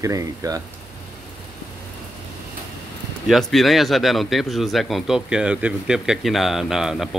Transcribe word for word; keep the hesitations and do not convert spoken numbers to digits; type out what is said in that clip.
Encrenca. E as piranhas já deram tempo, José contou, porque teve um tempo que aqui na, na, na